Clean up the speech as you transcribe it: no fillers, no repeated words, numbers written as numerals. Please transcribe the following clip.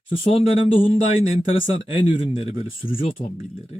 Şimdi son dönemde Hyundai'nin enteresan en ürünleri böyle sürücü otomobilleri.